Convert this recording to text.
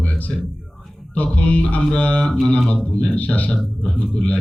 হয়েছে। তখন আমরা নানা মাধ্যমে শাহ সাহেব রহমতুল্লাহ।